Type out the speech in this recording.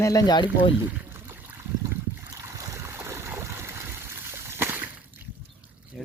എല്ലാം ചാടി പോവല്ലേ.